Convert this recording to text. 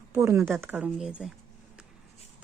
पूर्ण दात काढून घ्यायचा आहे.